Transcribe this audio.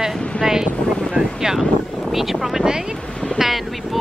Promenade. Yeah, beach promenade, and we bought.